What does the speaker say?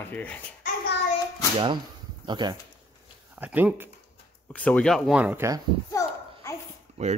Here. I got it. You got him? Okay. I think, so we got one, okay? So, We're